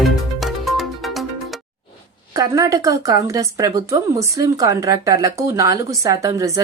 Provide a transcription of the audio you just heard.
కర్ణాటక కాంగ్రెస్ ప్రభుత్వం ముస్లిం కాంట్రాక్టర్లకు 4%